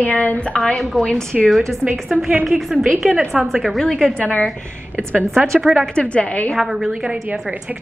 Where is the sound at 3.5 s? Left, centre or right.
Centre.